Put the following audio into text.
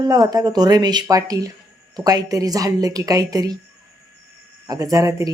होता का तो रमेश पाटील, तू काहीतरी झाडलं की काहीतरी. अगं जरा तरी.